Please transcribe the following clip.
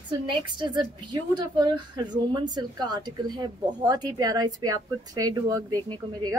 So next is a beautiful Roman silk का article है, बहुत ही प्यारा। इस पे आपको थ्रेड वर्क देखने को मिलेगा।